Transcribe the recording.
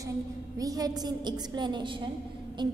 We had seen explanation in.